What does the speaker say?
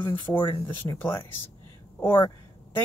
Moving forward into this new place. Or